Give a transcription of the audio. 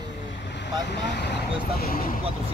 Palma y cuesta 2.400.